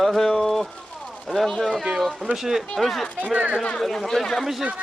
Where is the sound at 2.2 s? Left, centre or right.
Centre.